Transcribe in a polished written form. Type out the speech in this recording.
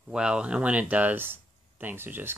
well, and when it does, things are just